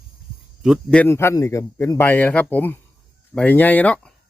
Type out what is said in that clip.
จุดเด่นพันธุ์นี่ก็เป็นใบนะครับ ผม ใบใหญ่เนาะ